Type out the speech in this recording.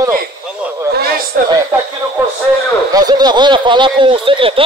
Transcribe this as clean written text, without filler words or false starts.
Luiz também está aqui no conselho. Nós vamos agora falar com o secretário.